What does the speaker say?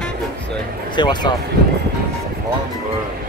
Say what's up.